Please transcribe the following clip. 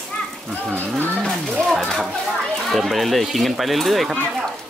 ไปนะครับ เติมไปเรื่อยๆกินกันไปเรื่อยๆครับ